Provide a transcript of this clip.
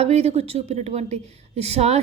దావీదుకు చూపినటువంటి.